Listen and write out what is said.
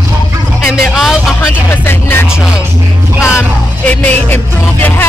And they're all 100% natural. It may improve your health.